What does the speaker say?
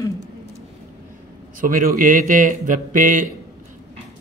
so మీరు ఏదైతే web page